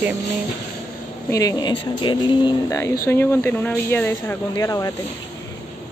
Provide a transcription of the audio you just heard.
Miren esa, qué linda. Yo sueño con tener una villa de esas. Algún día la voy a tener.